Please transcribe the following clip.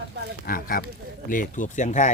ครับ เลขธูปเสี่ยงทาย